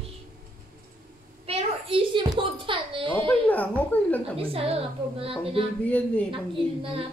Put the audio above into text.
Pero easy mode yan eh. Okay lang naman At least, ano, na-prove na natin Pang baby yan eh, pang na-kill na baby.